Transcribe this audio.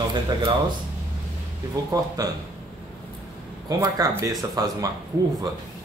90 graus e vou cortando. Como a cabeça faz uma curva,